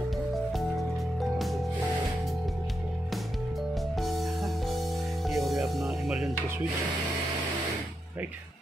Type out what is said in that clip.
ये हो गया अपना emergency switch, right.